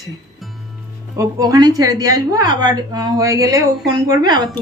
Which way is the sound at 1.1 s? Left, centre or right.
Right.